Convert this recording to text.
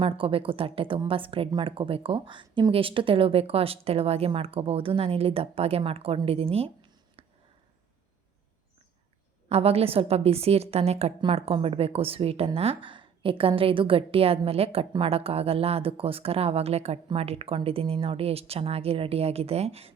ಮಾಡ್ಕೋಬೇಕು. ತಟ್ಟೆ ತುಂಬ ಸ್ಪ್ರೆಡ್ ಮಾಡ್ಕೋಬೇಕು. ನಿಮ್ಗೆ ಎಷ್ಟು ತೆಳು ಬೇಕೋ ಅಷ್ಟು ತೆಳುವಾಗಿ ಮಾಡ್ಕೋಬೋದು. ನಾನಿಲ್ಲಿ ದಪ್ಪಾಗೆ ಮಾಡ್ಕೊಂಡಿದ್ದೀನಿ. ಆವಾಗಲೇ ಸ್ವಲ್ಪ ಬಿಸಿ ಇರ್ತಾನೆ ಕಟ್ ಮಾಡ್ಕೊಂಬಿಡಬೇಕು ಸ್ವೀಟನ್ನು. ಏಕೆಂದರೆ ಇದು ಗಟ್ಟಿ ಆದಮೇಲೆ ಕಟ್ ಮಾಡೋಕ್ಕಾಗಲ್ಲ, ಅದಕ್ಕೋಸ್ಕರ ಆವಾಗಲೇ ಕಟ್ ಮಾಡಿ ಇಟ್ಕೊಂಡಿದ್ದೀನಿ. ನೋಡಿ ಎಷ್ಟು ಚೆನ್ನಾಗಿ ರೆಡಿಯಾಗಿದೆ.